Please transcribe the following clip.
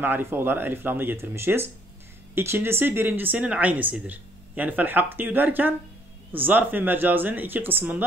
Marife olarak eliflamlı getirmişiz. İkincisi birincisinin aynısıdır. Yani fel hakki derken zarf-ı mecazinin iki kısmında.